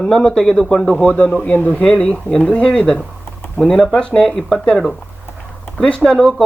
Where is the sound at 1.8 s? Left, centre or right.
Centre.